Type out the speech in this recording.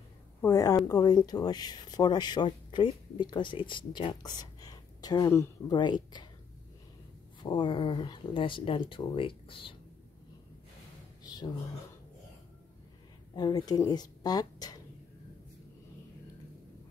We are going for a short trip because it's Jack's term break for less than 2 weeks. So everything is packed.